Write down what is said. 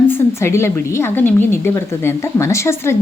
ಮನಸ್ಸನ್ನು ಸಡಿಲ ಬಿಡಿ, ಆಗ ನಿಮಗೆ ನಿದ್ದೆ ಬರ್ತದೆ ಅಂತ ಮನಃಶಾಸ್ತ್ರಜ್ಞ.